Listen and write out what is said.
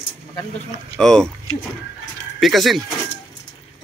Makandos mo. Oh. Pikasil.